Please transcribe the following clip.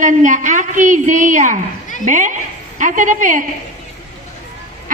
Nga Aki Zea. Be? Asa dapit?